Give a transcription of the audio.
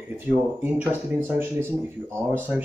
If you're interested in socialism, if you are a